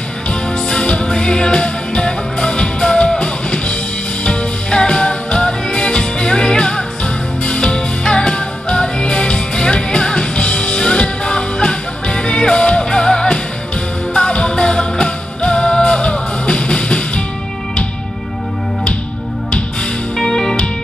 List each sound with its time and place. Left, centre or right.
0.3 s music: left
20.2 s music: centre